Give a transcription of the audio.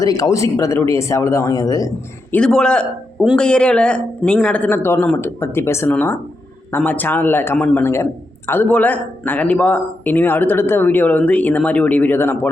மதுரை கௌசிக் பிரதருடைய சேவல் தான் வாங்கியது. இதுபோல் உங்கள் ஏரியாவில் நீங்கள் நடத்தின டோர்னமெண்ட் பற்றி பேசணுன்னா நம்ம சேனலில் கமெண்ட் பண்ணுங்கள். அதுபோல் நான் கண்டிப்பாக இனிமேல் அடுத்தடுத்த வீடியோவில் வந்து இந்த மாதிரி ஒரு வீடியோ தான் நான் போட.